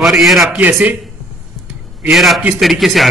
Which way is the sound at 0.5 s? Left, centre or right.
Right.